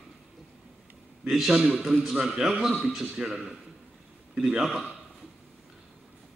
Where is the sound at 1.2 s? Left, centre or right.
Centre.